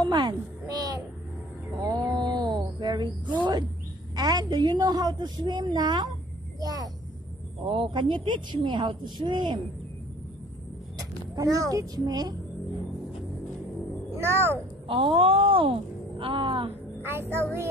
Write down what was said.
Woman? Man. Oh, very good. And do you know how to swim now? Yes. Oh, can you teach me how to swim? Can No. you teach me? No. Oh, ah. I saw.